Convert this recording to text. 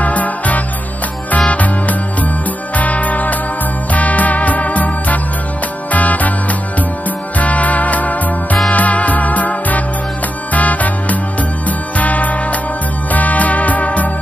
(no speech)